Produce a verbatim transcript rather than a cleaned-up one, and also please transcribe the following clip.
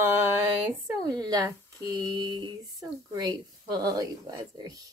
So lucky, so grateful you guys are